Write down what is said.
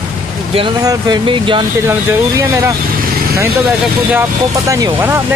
देना तो खैर फिर भी ज्ञान पिलाना जरूरी है मेरा, नहीं तो वैसे कुछ आपको पता नहीं होगा ना। आपने।